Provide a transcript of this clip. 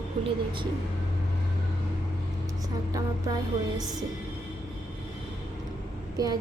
খুলে দেখি শাকটা আমার প্রায় হয়ে এসছে। পেঁয়াজ।